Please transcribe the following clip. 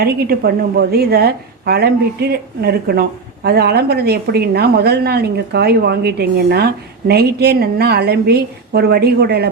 நறுக்கிட்டு பண்ணும்போது இதை அலம்பிட்டு நறுக்கணும். அது அலம்புறது எப்படின்னா, முதல் நாள் நீங்கள் காய் வாங்கிட்டீங்கன்னா நைட்டே நல்லா அலம்பி ஒரு வடிகுடையில்.